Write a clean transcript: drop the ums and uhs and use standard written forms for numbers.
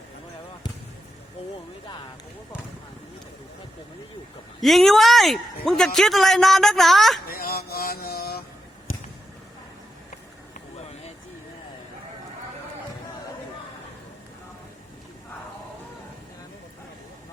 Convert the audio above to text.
กูไม่ด่ากูก็สอนมาที่นี่แต่กูแค่กูไม่ได้อยู่กับมัน ยิงดิเว้ยมึงจะคิดอะไรนานนักหนา ไปออกก่อนเถอะ กูแบบแม่จี้แม่อะไร